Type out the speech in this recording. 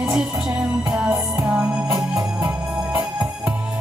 Dziewczynka z tamtych lat.